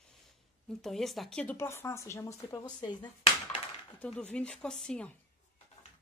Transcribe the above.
Então, esse daqui é dupla face, já mostrei pra vocês, né? Então, do Vini ficou assim, ó.